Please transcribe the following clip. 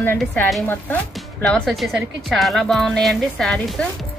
ఉందండి శారీ మొత్తం. ఫ్లవర్స్ వచ్చేసరికి చాలా బాగున్నాయండి శారీస్.